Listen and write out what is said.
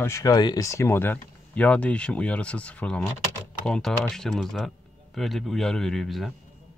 Qashqai eski model yağ değişim uyarısı sıfırlama. Kontağı açtığımızda böyle bir uyarı veriyor bize.